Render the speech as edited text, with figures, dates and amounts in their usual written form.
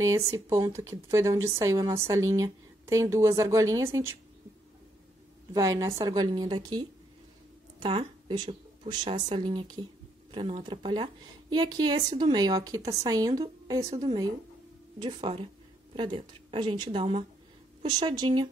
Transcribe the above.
Nesse ponto que foi de onde saiu a nossa linha, tem duas argolinhas, a gente vai nessa argolinha daqui, tá? Deixa eu puxar essa linha aqui pra não atrapalhar. E aqui esse do meio, ó, aqui tá saindo esse do meio de fora pra dentro. A gente dá uma puxadinha.